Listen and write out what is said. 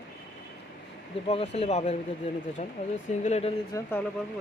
যদি pocket sleeve আবের ভিতরে দিয়ে নিতে চান, আর যদি সিঙ্গেল এটা নিতে চান তাহলে পড়বে।